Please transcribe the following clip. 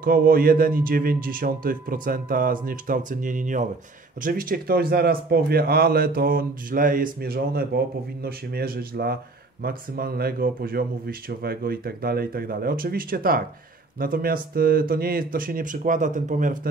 Około 1,9% zniekształceń nieliniowych. Oczywiście ktoś zaraz powie, ale to źle jest mierzone, bo powinno się mierzyć dla maksymalnego poziomu wyjściowego i tak dalej, i tak dalej. Oczywiście tak. Natomiast to się nie przekłada ten pomiar w ten